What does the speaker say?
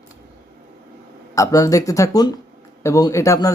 আপনারা দেখতে থাকুন এবং এটা আপনারা।